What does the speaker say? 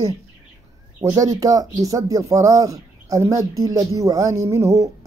وذلك لسد الفراغ المادي الذي يعاني منه.